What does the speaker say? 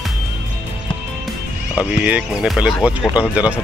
अभी एक महीने पहले बहुत छोटा सा जरा सा।